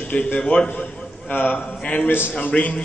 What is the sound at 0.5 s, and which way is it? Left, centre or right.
Speech, left.